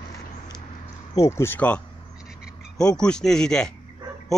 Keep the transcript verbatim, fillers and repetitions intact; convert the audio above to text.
Hókuszka! Hókusz, nézd ide!